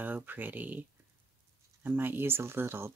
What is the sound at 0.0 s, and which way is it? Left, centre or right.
Speech, right.